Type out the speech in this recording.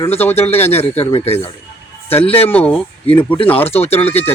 2 సంవత్సరాలకి ఆయన రిటైర్మెంట్ అయినాడు. తల్లేమో ఈయన పుట్టిన 6 సంవత్సరాలకే.